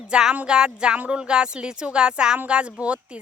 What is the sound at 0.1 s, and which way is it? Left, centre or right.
Speech, centre.